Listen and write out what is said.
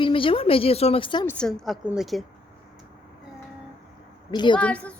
Bilmece var mı Ece'ye sormak ister misin aklındaki? Biliyordun. Varsa.